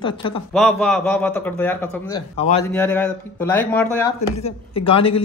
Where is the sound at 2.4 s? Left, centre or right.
Centre.